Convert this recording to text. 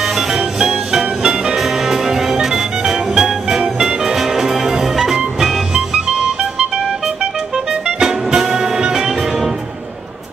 (no speech)